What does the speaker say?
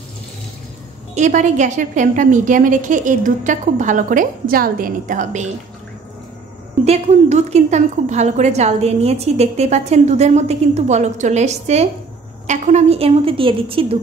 এবারে গ্যাসের ফ্লেমটা মিডিয়ামে রেখে এই দুধটা খুব ভালো করে জাল দিয়ে নিতে হবে। দেখুন, দুধ কিন্তু আমি খুব ভালো করে জাল দিয়ে নিয়েছি। দেখতেই পাচ্ছেন দুধের মধ্যে কিন্তু বলক চলে এসছে। এখন আমি এর মধ্যে দিয়ে দিচ্ছি 2